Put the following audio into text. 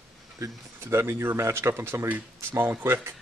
Did that mean you were matched up on somebody small and quick?